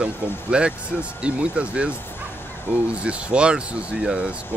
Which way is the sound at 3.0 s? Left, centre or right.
Centre.